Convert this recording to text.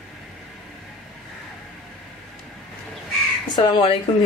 আসসালামু আলাইকুম।